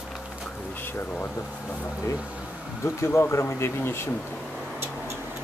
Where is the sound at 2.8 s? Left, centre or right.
Left.